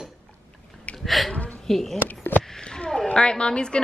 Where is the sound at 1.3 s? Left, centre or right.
Left.